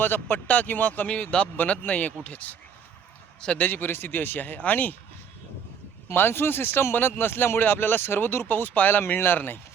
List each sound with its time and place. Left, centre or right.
0.0 s speech: left
1.0 s speech: left
3.6 s speech: left
6.1 s speech: left